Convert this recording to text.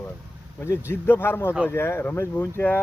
म्हणजे जिद्द फार महत्वाची आहे. रमेश भाऊंच्या.